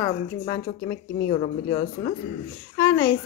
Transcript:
Aldım çünkü ben çok yemek yemiyorum biliyorsunuz. Her neyse.